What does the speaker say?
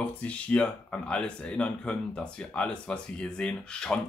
Wird sich hier an alles erinnern können, dass wir alles, was wir hier sehen, schon